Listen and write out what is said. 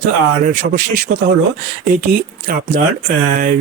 আর সর্বশেষ কথা হলো, এটি আপনার